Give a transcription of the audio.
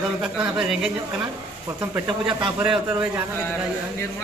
ᱟᱫᱚ ᱢᱮᱛᱟᱜ ᱠᱟᱱᱟ ᱦᱟᱯᱮ ᱨᱮᱸᱜᱮᱡ ᱧᱚᱜ ᱠᱟᱱᱟ, ᱯᱨᱚᱛᱷᱚᱢ ᱯᱮᱴ ᱯᱩᱡᱟ, ᱛᱟᱨᱯᱚᱨᱮ ᱩᱛᱟᱹᱨ ᱦᱩᱭ ᱡᱟᱦᱟᱱᱟᱜ ᱜᱮ ᱪᱤᱠᱟᱹ ᱦᱩᱭᱩᱜᱼᱟ᱾